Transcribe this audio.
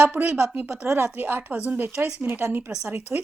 यापुढील बातमीपत्र रात्री 8 वाजून 42 मिनिटांनी प्रसारित होईल.